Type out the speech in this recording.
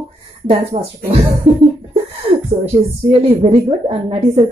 Dance மாஸ்டருக்கும். So she is really very good. And Nati sir.